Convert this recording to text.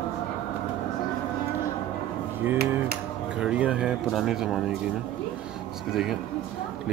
ये घड़ियाँ हैं पुराने ज़माने की ना, इस पर देखें।